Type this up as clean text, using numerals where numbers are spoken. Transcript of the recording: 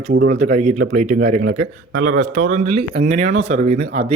ചൂടുവെള്ളത്തിൽ കഴുകിയിട്ടുള്ള പ്ലേറ്റും കാര്യങ്ങളൊക്കെ നല്ല റെസ്റ്റോറൻറ്റിൽ എങ്ങനെയാണോ സെർവ് ചെയ്യുന്നത് അതേ.